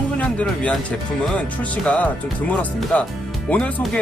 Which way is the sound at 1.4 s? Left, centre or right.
Left.